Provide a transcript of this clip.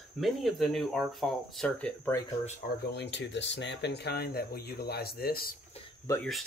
Many of the new ArcFault circuit breakers are going to the snap-in kind that will utilize this, but you're